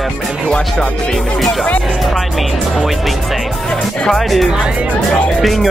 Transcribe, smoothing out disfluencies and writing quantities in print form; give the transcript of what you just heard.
And who I strive to be in the future. Pride means always being safe. Pride is being